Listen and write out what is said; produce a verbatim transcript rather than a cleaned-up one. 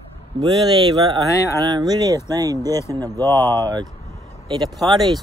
Really, I, and I really explained this in the vlog. Is the party's.